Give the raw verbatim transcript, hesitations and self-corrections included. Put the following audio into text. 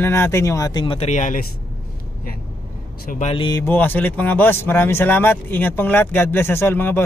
Na natin yung ating materyales. Yan. So bali bukas ulit mga boss. Maraming salamat. Ingat pong lahat. God bless us all mga boss.